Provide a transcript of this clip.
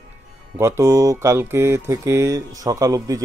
গতকালকে থেকে সকাল অবধি।